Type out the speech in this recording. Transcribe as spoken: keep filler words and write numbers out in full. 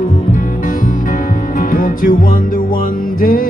Don't you wonder one day?